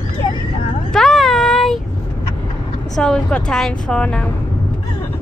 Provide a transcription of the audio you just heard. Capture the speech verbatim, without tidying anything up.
Bye! That's all we've got time for now.